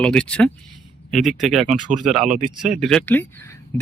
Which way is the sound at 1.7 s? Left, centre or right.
Right.